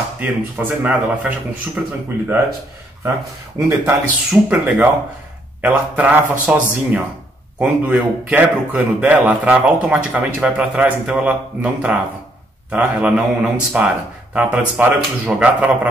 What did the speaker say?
Bater, não preciso fazer nada, ela fecha com super tranquilidade, tá? Um detalhe super legal, ela trava sozinha, ó. Quando eu quebro o cano dela, a trava automaticamente vai para trás, então ela não trava, tá? Ela não dispara, tá? Para disparar eu preciso jogar a trava para